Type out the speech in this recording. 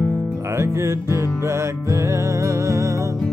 like it did back then.